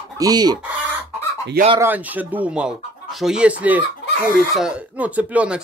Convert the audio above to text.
И я раньше думал, что если курица, ну, цыпленок.